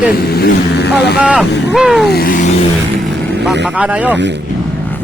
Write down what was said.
Hala ka! Woo! Makmakana yo.